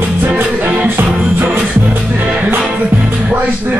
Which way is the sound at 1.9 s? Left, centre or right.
Right.